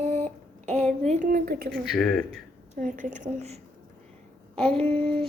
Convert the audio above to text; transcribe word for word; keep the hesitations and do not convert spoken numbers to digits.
E büyük mü küçük mü? Küçük. Hı, küçükmüş. El.